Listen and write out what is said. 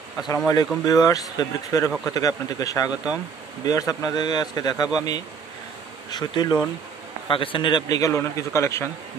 আসসালামু আলাইকুম viewers, fabrics ফেয়ারের পক্ষ থেকে আপনাদেরকে স্বাগতম। ভিউয়ার্স, আপনাদেরকে আজকে দেখাবো আমি সুতি লোন, পাকিস্তানি রেপ্লিকা লোনের কিছু কালেকশন।